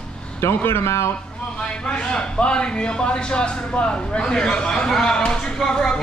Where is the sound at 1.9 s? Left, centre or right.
Left.